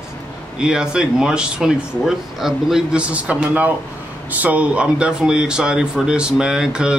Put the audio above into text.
Yeah, I think March 24th, I believe this is coming out. So I'm definitely excited for this, man, because